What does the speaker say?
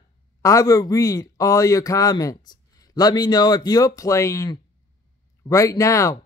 I will read all your comments. Let me know if you're playing right now.